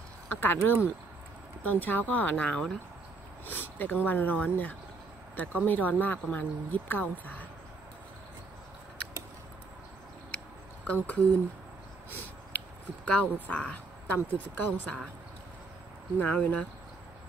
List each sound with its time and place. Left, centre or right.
0.3 s speech: left
10.9 s speech: centre
12.5 s speech: centre
16.2 s speech: left